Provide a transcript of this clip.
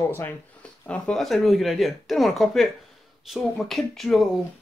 All the time. And I thought that's a really good idea. Didn't want to copy it, so my kid drew a little